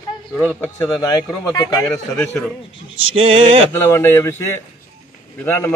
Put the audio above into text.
ವಿರೋಧ ಪಕ್ಷದ ನಾಯಕರು ಮತ್ತು ಕಾಂಗ್ರೆಸ್ ಸದಸ್ಯರು ಗದ್ದಲವನ್ನು ಎಬ್ಬಿಸಿ ವಿಧಾನ.